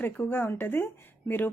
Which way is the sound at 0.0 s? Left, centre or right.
Left.